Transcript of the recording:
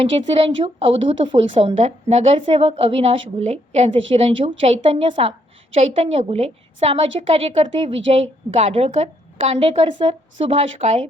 यांचे चिरंजीव अवधूत फुलसौंदर, नगरसेवक अविनाश घुले यांचे चिरंजीव चैतन्य घुले, सामाजिक कार्यकर्ते विजय गाडळकर, कांडेकर सर, सुभाष काळे.